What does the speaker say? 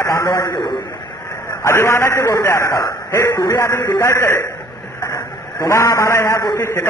बांधवांची होती. अभिमानाची गोष्ट आहे अर्थात. हे तुम्ही आम्ही शिकायचंय, तुम्हाला आम्हाला ह्या गोष्टी.